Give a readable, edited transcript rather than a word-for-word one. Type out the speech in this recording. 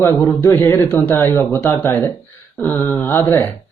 ಇವಾಗ ಉದ್ದೇಶ ಏನಿತ್ತು ಅಂತ ಇವಾಗ ಗೊತ್ತಾಗ್ತಾ ಇದೆ. ಆದರೆ.